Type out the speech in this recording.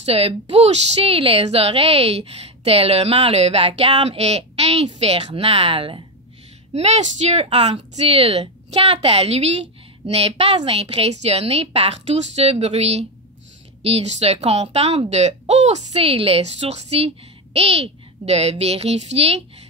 Se boucher les oreilles tellement le vacarme est infernal. Monsieur Anctil, quant à lui, n'est pas impressionné par tout ce bruit. Il se contente de hausser les sourcils et de vérifier.